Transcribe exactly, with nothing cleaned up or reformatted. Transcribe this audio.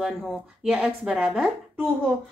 One हो या x बराबर टू हो।